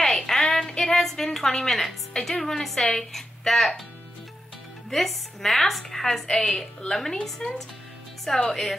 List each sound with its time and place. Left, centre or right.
0.0 s a sound: centre
0.9 s a woman's voice: centre
4.8 s a woman's voice: centre